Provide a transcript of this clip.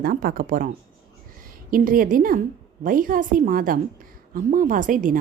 தான் பார்க்க போகிறோம். இன்றைய தினம் வைகாசி மாதம் அமாவாசை தினம்.